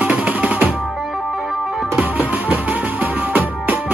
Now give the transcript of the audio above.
(no speech)